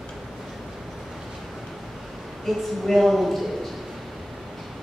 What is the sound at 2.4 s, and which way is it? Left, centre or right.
Speech, centre.